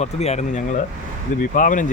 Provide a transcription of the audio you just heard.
പദ്ധതിയായിരുന്നു ഞങ്ങൾ ഇത് വിഭാവനം.